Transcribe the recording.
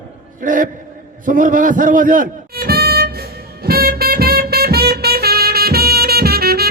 इकडे समोर बघा सर्वजण.